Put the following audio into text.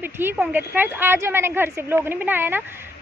भी ठीक होंगे। तो फ्रेंड्स आज जो मैंने घर से व्लॉग नहीं बनाया ना,